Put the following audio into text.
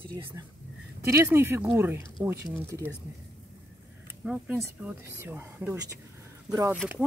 Интересно. Интересные фигуры. Очень интересные. Ну, в принципе, вот и все. Дождь, град закончился.